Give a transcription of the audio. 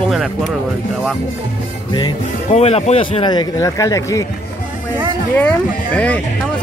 Pongan de acuerdo con el trabajo. Bien. ¿Cómo ve el apoyo, señora, del alcalde aquí? Pues bien. Estamos.